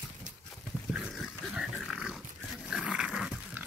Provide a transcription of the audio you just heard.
(no speech)